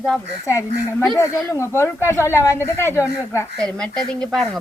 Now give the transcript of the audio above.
சாப்பிடுவோம். சரி, நீங்க மட்டும் சொல்லுங்க. பொருட்கள் சொல்ல வந்துட்டு காய்ச்சி ஒன்று இருக்கிறான். சரி, மற்றது இங்க பாருங்க.